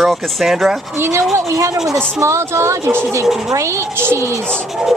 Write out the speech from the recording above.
Girl Cassandra? You know what? We had her with a small dog, and she did great. She's